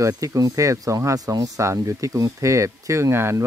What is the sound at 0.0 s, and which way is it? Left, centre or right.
Speech, right.